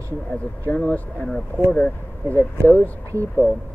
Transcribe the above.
As a journalist and a reporter is that those people